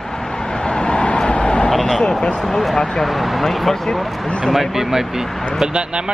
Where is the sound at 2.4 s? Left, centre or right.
Centre.